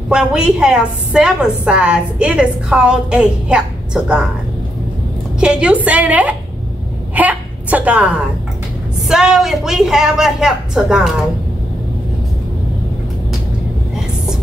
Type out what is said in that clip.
When we have 7 sides, it is called a heptagon. Can you say that? Heptagon. So if we have a heptagon, let's